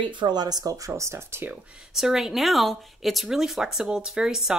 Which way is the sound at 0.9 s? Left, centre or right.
Right.